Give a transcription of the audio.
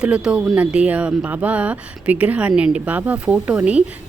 తో ఉన్న బాబా విగ్రహాన్ని అండి, బాబా ఫోటోని.